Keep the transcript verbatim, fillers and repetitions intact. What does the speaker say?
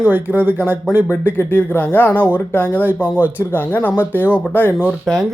வைக்கிறது கனெக்ட் பண்ணி பெட்டு கட்டியிருக்கிறாங்க. ஆனால் ஒரு டேங்கு தான் இப்போ அவங்க வச்சுருக்காங்க. நம்ம தேவைப்பட்டால் இன்னொரு டேங்க்.